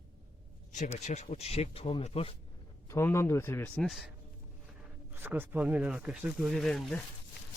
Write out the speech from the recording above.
Çiçek açar. O çiçek tohum yapar. Tohumdan da üretebilirsiniz. Fuscas palmiyeler arkadaşlar gövdelerinde.